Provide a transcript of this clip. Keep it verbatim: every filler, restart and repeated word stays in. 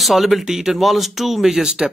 Solubility, it involves two major steps.